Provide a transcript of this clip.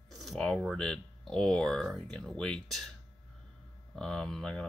Forward it, or you can wait. I'm not gonna.